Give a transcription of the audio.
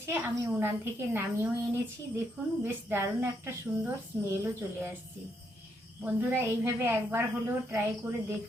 আমি উনান থেকে নামিয়েও এনেছি। দেখুন বেশ দারুণ একটা সুন্দর স্মেলও চলে আসছে। বন্ধুরা, এইভাবে একবার হলেও ট্রাই করে।